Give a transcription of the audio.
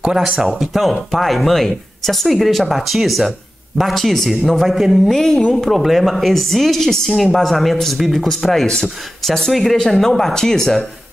Coração. Então, pai, mãe, se a sua igreja batiza, batize, não vai ter nenhum problema, existe sim embasamentos bíblicos para isso. Se a sua igreja não batiza,